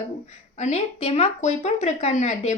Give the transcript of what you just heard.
અને તેમાં કોઈ પણ પ્રકારના.